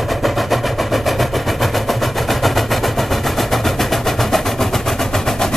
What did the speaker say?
(no speech)